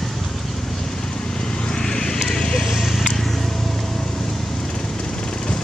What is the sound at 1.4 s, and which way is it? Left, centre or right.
Vehicle, left.